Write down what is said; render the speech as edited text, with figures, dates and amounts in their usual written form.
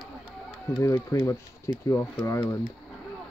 They like pretty much kick you off their island.